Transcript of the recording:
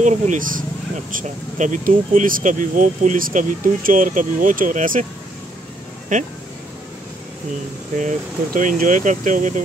चोर पुलिस, अच्छा, कभी तू पुलिस, कभी वो पुलिस, कभी तू चोर, कभी वो चोर, ऐसे हैं। फिर तो एंजॉय करते होगे तुम।